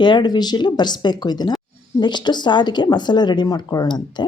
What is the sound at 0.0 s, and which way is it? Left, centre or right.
Speech, centre.